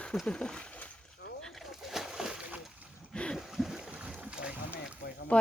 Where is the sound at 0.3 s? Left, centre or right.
Centre.